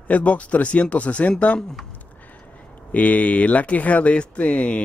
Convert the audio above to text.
Xbox 360. La queja de este